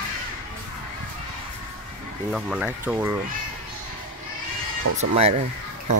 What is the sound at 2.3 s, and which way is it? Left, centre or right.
Speech, centre.